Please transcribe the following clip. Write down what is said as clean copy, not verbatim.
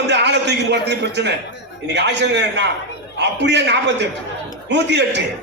வந்து ஆளை தூக்கி போறதுக்கு பிரச்சனை. இன்னைக்கு ஆக்சிடென்ட் என்ன அப்படியே 48 108.